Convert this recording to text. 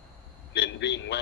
เน้นวิ่งว่า